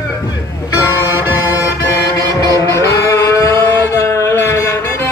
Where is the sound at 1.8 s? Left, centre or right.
Left.